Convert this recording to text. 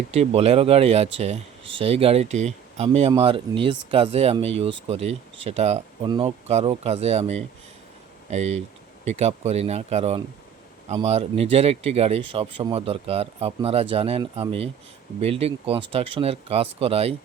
একটি বোলেরো গাড়ি আছে, সেই গাড়িটি আমি আমার নিজ কাজে আমি ইউজ করি, সেটা অন্য কারো কাজে আমি এই পিক আপ করি না, কারণ আমার নিজের একটি গাড়ি সব সময় দরকার। আপনারা জানেন আমি বিল্ডিং কনস্ট্রাকশনের কাজ করাই।